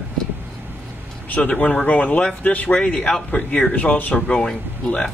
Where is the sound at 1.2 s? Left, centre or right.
Left.